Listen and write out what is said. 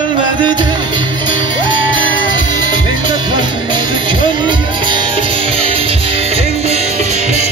Ölmedi de, bende kalmadı könlüm.